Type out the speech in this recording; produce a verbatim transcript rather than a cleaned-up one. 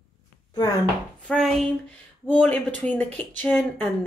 Brown frame, wall in between the kitchen and